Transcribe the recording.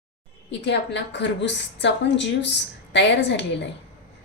इथे आपला खरबूजचा पण ज्यूस तयार झालेला आहे.